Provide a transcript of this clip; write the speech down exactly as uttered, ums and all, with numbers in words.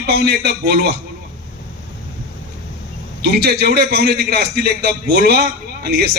पाहुणे एकदा बोलवा. तुमचे जेवढे पाहुणे तिकडे असतील एकदा बोलवा आणि हे.